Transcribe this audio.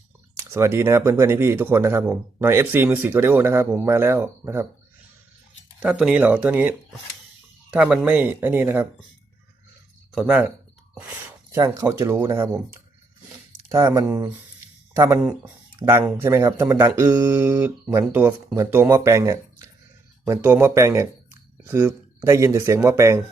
สวัสดีนะครับเพื่อนๆพี่ๆทุกคนนะครับผมหน่อย FC Music Audio นะครับผมมาแล้วนะครับ ถ้าตัวนี้เหรอตัวนี้ ถ้ามันไม่ไอ้นี่นะครับ ส่วนมาก ช่างเขาจะรู้นะครับผม ถ้ามันดังใช่ไหมครับ ถ้ามันดังอือเหมือนตัวหม้อแปลงเนี่ย เหมือนตัวหม้อแปลงเนี่ย คือได้ยินแต่เสียงหม้อแปลง